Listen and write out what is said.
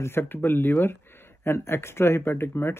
Resectable liver and extrahepatic mets.